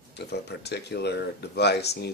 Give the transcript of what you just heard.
If a particular device needs